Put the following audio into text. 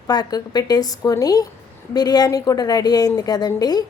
పక్కకు పెట్టేసుకొని బిర్యానీ కూడా రెడీ అయింది కదండి.